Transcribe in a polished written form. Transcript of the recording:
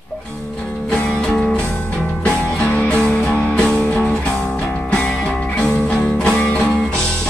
(no speech)